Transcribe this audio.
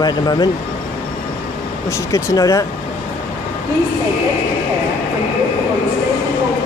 At the moment, which is good to know that. Please take extra care when walking on the station.